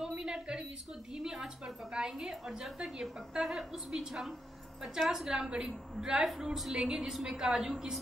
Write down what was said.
2 minute करीब इसको धीमी आंच पर पकाएंगे और जब तक ये पकता है उस बीच हम 50 ग्राम करीब ड्राई फ्रूट्स लेंगे, जिसमें काजू,